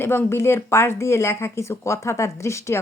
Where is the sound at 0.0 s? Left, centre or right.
Left.